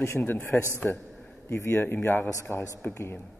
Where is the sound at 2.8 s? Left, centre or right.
Left.